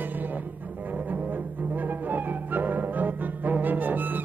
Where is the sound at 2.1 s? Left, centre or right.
Right.